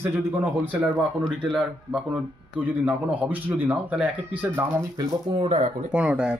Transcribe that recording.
যদি কোনো হোলসেলার বা কোনো রিটেলার বা কোনো কেউ যদি না, কোনো হবিস্ট যদি নাও, তাহলে এক এক পিসের দাম আমি ফেলবো 15 টাকা করে। 15 টাকা।